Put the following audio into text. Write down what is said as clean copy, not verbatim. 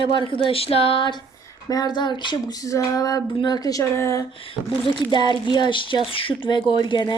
Merhaba arkadaşlar. Merhaba arkadaşlar, bu sizlerle bugün arkadaşlar buradaki dergiyi açacağız. Şut ve gol gene.